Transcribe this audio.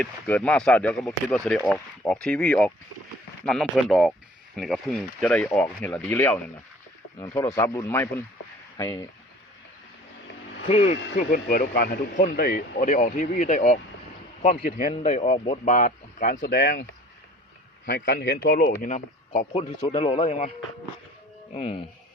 เกิดมาชาติเดียวก็บ่คิดว่าสิได้ออกทีวี ออกนั่นนำเพิ่นดอก นี่ก็เพิ่งจะได้ออกนี่ล่ะ ดีแล้วนี่นะ โทรศัพท์รุ่นใหม่เพิ่นให้ คือเพิ่นเปิดโอกาสให้ทุกคนได้ออกทีวี ได้ออกความคิดเห็น ได้ออกบทบาทการแสดง ให้กันเห็นทั่วโลกนี่นะ ขอบคุณที่สุดในโลกแล้วยังวะ